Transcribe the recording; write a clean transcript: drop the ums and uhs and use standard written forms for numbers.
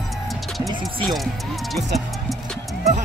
At least you see yourself.